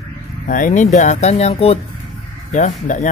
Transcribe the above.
Nah, ini tidak akan nyangkut ya, tidak.